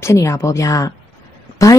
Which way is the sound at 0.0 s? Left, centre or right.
Left.